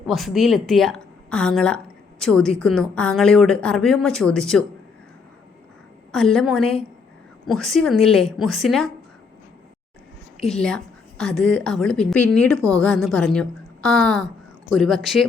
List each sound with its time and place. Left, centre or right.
0.1 s a woman's voice: centre
6.1 s a woman's voice: centre
10.5 s a woman's voice: centre